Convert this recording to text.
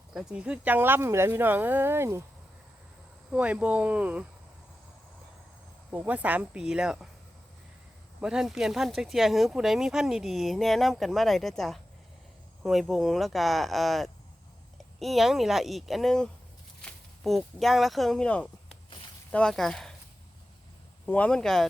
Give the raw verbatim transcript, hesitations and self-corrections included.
ก็สีคือจังล่ำอยู่แหล้วพี่น้องเอ้ยนี่ ห้วยบง ปลูกมาสามปีแล้ว บ่ท่านเปลี่ยนพันธุ์จักเทียหือผู้ใดมีพันธุ์ดีๆแนะนำกันมาได้เด้อจ้ะ ห้วยบงแล้วก็เอ่อ อีหยังนี่ล่ะอีกอันนึง ปลูกย่างละเครื่องพี่น้อง แต่ว่ากะ หัวมันก็